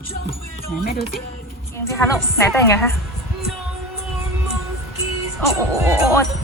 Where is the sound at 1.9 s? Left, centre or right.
Centre.